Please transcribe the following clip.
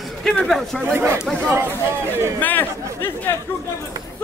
Give it back. Wake up, wake up. Man, this next group that was.